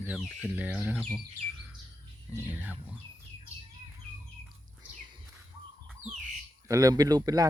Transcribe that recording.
เริ่มขึ้นแล้วนะครับผม นี่นะครับผม ก็เริ่มเป็นรูปเป็นร่าง